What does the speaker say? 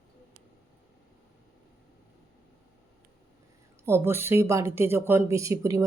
অবশ্যই বাড়িতে যখন বেশি পরিমাণ।